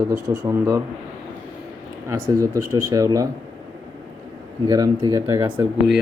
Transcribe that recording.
যথেষ্ট সুন্দর আছে, যথেষ্ট শ্যাওলা। গ্রাম থেকে একটা গাছের গুড়ি।